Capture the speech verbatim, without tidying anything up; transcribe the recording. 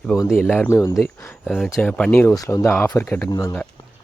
இப்போ வந்து எல்லாருமே வந்து பன்னீர் ரோஸில் வந்து ஆஃபர் கேட்டிருந்தாங்க.